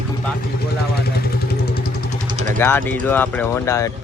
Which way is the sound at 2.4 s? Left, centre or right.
Right.